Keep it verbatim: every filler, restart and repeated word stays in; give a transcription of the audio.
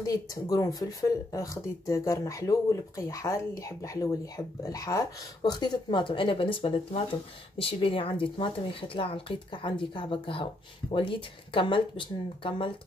خديت قرون فلفل، خديت قرن حلو والبقية حار، اللي يحب الحلو واللي يحب الحار. وخديت الطماطم. أنا بالنسبة للطماطم مش بالي عندي طماطم، يا أخي طلع لقيت عندي كعبه كهو، وليت كملت باش نكملت.